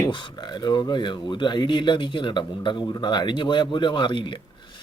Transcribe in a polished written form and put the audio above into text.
Dialogue ഒരു idea ഇല്ല നിൽക്കുന്ന കേട്ടോ. മുണ്ടൊക്കെ ഉരുണ്ട് അത് അഴിഞ്ഞു പോയാൽ പോലും അവൻ അറിയില്ല.